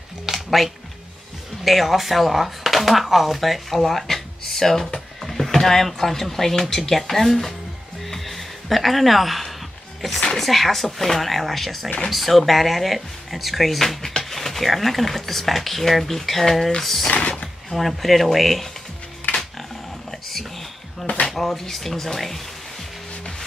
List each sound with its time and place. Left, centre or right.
0.3 s music: centre
1.6 s speech: centre
8.0 s music: centre
10.3 s speech: centre
17.1 s a sound: left
17.7 s speech: centre
19.3 s dog: left
20.1 s a sound: centre
21.3 s drawer open or close: centre
21.6 s speech: centre